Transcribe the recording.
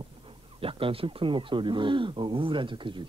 약간 슬픈 목소리로 우울한 척 해주기.